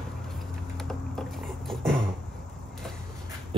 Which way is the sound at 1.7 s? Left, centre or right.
Centre.